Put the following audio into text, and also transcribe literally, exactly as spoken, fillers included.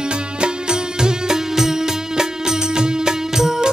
(no speech)